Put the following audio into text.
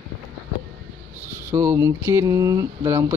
So mungkin dalam.